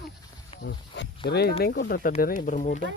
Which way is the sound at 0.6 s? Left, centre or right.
Left.